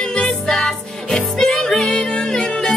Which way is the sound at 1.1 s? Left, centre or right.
Centre.